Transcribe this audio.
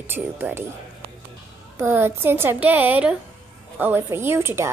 Too, buddy. But since I'm dead, I'll wait for you to die.